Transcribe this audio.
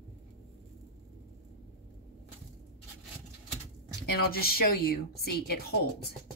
And I'll just show you, see, it holds.